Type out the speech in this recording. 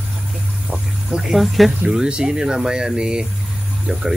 Oke. Oke. Dulunya sih ini namanya nih Joker.